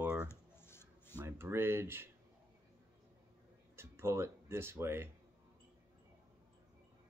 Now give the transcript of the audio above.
For my bridge to pull it this way.